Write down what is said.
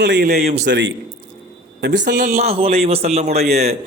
நிலையிலேயும் சரி, நபி ஸல்லல்லாஹு அலைஹி வஸல்லமுடைய